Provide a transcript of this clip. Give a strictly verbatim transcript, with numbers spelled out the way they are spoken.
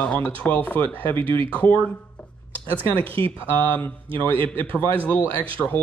On the twelve foot heavy duty cord. That's gonna keep, um, you know, it, it provides a little extra hold.